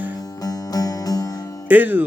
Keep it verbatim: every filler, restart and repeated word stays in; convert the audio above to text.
El.